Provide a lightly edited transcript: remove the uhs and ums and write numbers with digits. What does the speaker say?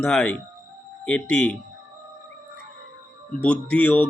এটি বুদ্ধি ও।